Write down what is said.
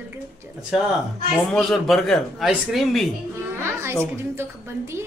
अच्छा, मोमोज और burger, ice cream भी। हाँ, आइसक्रीम तो बनती है।